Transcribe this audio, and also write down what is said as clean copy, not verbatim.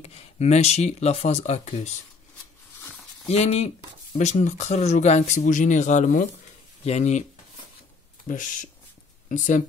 ماشي la phase aqueuse. يعني باش نخرجوا كاع نكتبو généralement، يعني باش.